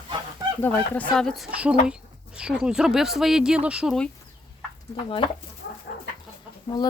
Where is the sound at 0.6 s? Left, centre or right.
Centre.